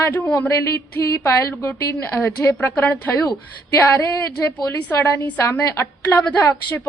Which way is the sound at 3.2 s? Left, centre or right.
Left.